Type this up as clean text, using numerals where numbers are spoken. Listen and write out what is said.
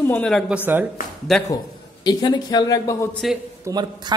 মনে রাখবা স্যার, দেখো এখানে খেয়াল রাখবা হচ্ছে তোমার।